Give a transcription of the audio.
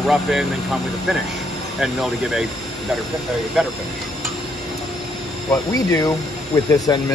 Rough in, then come with a finish Endmill to give a better finish. What we do with this end